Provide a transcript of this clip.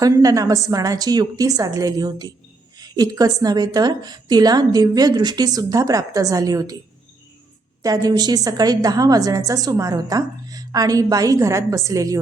अखंड नामस्मरणाची युक्ती साधलेली होती. इतकंच नव्हे तर तिला दिव्य दृष्टीसुद्धा प्राप्त झाली होती. त्या दिवशी सकाळी 10 वाजण्याचा सुमार होता आणि बाई घरात बसलेली होती.